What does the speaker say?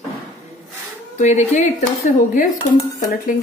तो ये देखिए एक तरफ से हो गया, इसको हम पलट लेंगे।